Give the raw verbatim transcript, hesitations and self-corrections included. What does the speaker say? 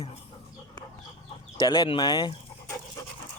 จะเล่นไหม